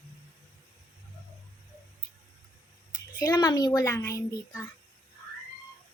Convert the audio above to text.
Sila mami wala ngayon dito.